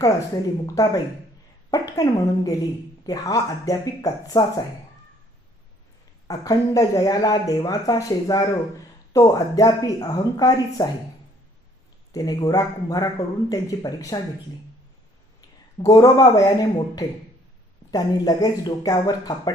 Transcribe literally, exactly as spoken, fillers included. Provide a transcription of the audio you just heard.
असलेली मुक्ताबाई पटकन म्हणून गेली की हा अद्यापि कच्चाच आहे. अखंड जयाला देवाचा शेजार तो अद्यापि अहंकारीच आहे. तिने गोरा कुंभाराकडून त्यांची परीक्षा घेतली. गोरोबा वयाने मोठे. त्यांनी लगेच डोक्यावर थापटले.